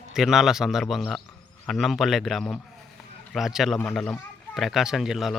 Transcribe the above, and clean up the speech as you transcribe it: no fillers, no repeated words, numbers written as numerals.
తిరునాళ్ళ సందర్భంగా అన్నంపల్లె గ్రామం, రాచర్ల మండలం, ప్రకాశం జిల్లాలో.